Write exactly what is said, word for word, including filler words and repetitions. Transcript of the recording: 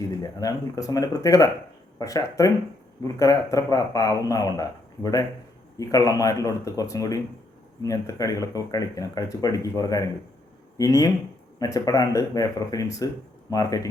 ചെയ്തില്ല. അതാണ് ദുൽഖർ സൽമാന്റെ പ്രത്യേകത. പക്ഷേ അത്രയും ദുൽഖറെ അത്ര പാവൊന്നാവണ്ട. ഇവിടെ ഈ കള്ളന്മാരിലോടത്ത് കുറച്ചും കൂടി ഇങ്ങനത്തെ കളികളൊക്കെ കളിക്കണം, കളിച്ച് പഠിക്കുക കുറേ കാര്യങ്ങൾ. ഇനിയും മെച്ചപ്പെടാണ്ട് wafer films marketing.